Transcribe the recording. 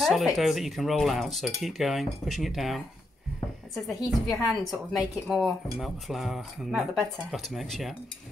Solid dough that you can roll out, so keep going, pushing it down. It says the heat of your hand sort of make it more... Melt the flour and melt the butter. Butter mix, yeah.